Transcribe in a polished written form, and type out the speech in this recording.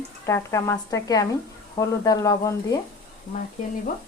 টাটকা মাছটাকে আমি হলুদ আর লবণ দিয়ে মাখিয়ে নিব।